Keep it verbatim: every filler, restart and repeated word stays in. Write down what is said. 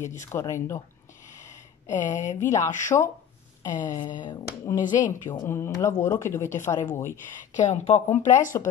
Discorrendo. Eh, vi lascio eh, un esempio, un, un lavoro che dovete fare voi, che è un po' complesso.